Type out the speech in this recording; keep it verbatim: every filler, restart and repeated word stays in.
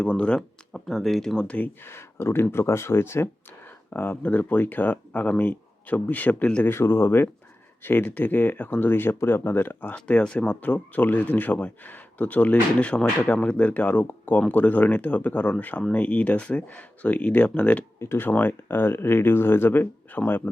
বন্ধুরা, আপনাদের ইতিমধ্যেই রুটিন প্রকাশ হয়েছে। আপনাদের পরীক্ষা আগামী চব্বিশে এপ্রিল থেকে শুরু হবে। সেই দিক থেকে এখন যদি হিসাব করি, আপনাদের আসতে আছে মাত্র চল্লিশ দিন সময়। তো চল্লিশ দিনের সময়টাকে আমাদেরকে আরও কম করে ধরে নিতে হবে, কারণ সামনে ঈদ আছে। সো ঈদে আপনাদের একটু সময় রিডিউস হয়ে যাবে, সময় আপনাদের।